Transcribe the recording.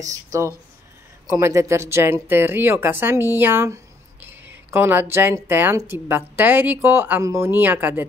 Questo come detergente Rio Casamia con agente antibatterico, ammoniaca.